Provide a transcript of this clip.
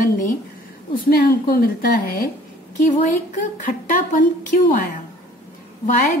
में, उसमें हमको मिलता है कि वो एक खट्टापन क्यों आया। Why?